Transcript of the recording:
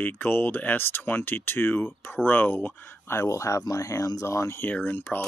Gold S22 Pro I will have my hands on here in probably.